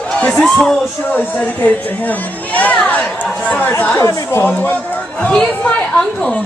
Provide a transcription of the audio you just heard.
Because this whole show is dedicated to him. Yeah. As far as I was told. He's my uncle.